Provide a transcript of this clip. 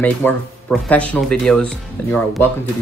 Make more professional videos, then you are welcome to do.